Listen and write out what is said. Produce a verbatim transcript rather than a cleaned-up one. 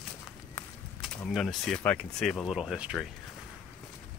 I'm gonna see if I can save a little history.